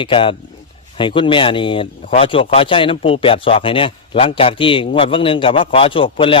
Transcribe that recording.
ก็ให้คุณแม่นี่ ขอโชคขอชัยนำปู่แปดศอกให้เนี่ย หลังจากที่งวดวันหนึ่งกับว่าขอโชคเพิ่นแล้ว